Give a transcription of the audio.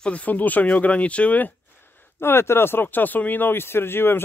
Fundusze mi ograniczyły. No ale teraz rok czasu minął i stwierdziłem, że